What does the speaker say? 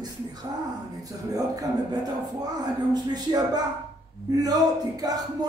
סליחה, אני צריך להיות כאן בבית הרפואה עד יום שלישי הבא. לא, תיקח.